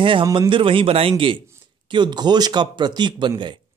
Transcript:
हैं, हम मंदिर वहीं बनाएंगे के उद्घोष का प्रतीक बन गए।